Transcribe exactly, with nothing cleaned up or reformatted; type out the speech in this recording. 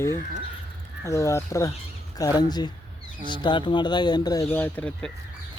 ಅದು ವಾಟ್ರ್ ಕಾರಂಜಿ ಸ್ಟಾರ್ಟ್ ಮಾಡಿದಾಗ ಏನ್ರ ಇದು ಆಯ್ತಿರತ್ತೆ.